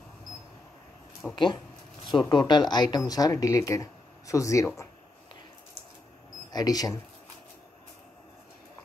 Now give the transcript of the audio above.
Okay, so total items are deleted, so 0 addition.